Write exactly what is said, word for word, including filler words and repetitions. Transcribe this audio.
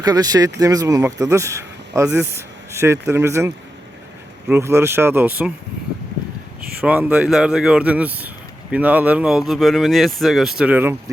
Çanakkale şehitliğimiz bulunmaktadır. Aziz şehitlerimizin ruhları şad olsun. Şu anda ileride gördüğünüz binaların olduğu bölümü niye size gösteriyorum?